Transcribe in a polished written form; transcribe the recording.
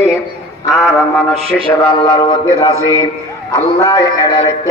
Añára manúic hísabe Allar uore razi. Allah eçe raikké